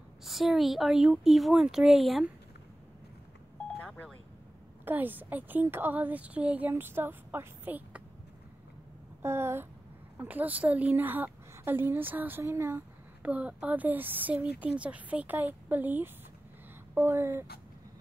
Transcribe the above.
Siri, are you evil in 3 a.m.? Not really. Guys, I think all this 3 a.m. stuff are fake. I'm close to Alina's house right now, but all the Siri things are fake, I believe. Or